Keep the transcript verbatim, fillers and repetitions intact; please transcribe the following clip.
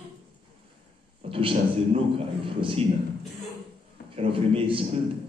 Mătușa Zenuca, Eufrosina, care erau femei sfânte.